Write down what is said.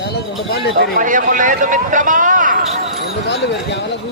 సమయము లేదు మిత్రమా.